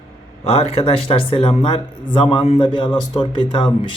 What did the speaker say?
Arkadaşlar selamlar. Zamanında bir Alastor peti almıştım.